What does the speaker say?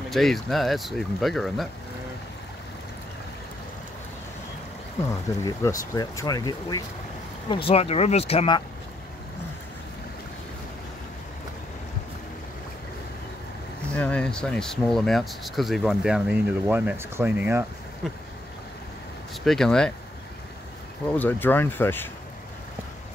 Jeez, no, that's even bigger, isn't it? Yeah. Oh, I've got to get this without trying to get wet. Looks like the river's come up. Yeah, it's only small amounts. It's because everyone down at the end of the Waimat's cleaning up. Speaking of that, what was it? Drone fish.